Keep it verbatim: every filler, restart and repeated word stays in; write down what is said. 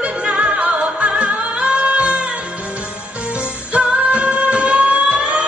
Now.